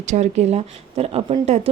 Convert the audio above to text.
विचार केला तर आपण त्यातून.